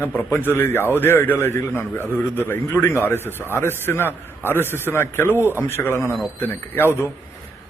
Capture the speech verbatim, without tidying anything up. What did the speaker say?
ಪ್ರಪಂಚದಲ್ಲಿ ಯಾವುದೇ ಐಡಿಯಾಲಜಿಗಳು ನಾನು ಅದ್ರ ವಿರುದ್ಧ ಇಲ್ಲ, including R S S. R S ನ R S S ನ ಕೆಲವು ಅಂಶಗಳನ್ನು ನಾನು ಒಪ್ತೇನೆ. ಯಾವುದು?